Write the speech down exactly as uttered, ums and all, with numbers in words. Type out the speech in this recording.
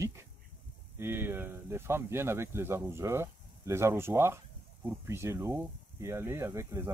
Et euh, les femmes viennent avec les arroseurs, les arrosoirs pour puiser l'eau et aller avec les.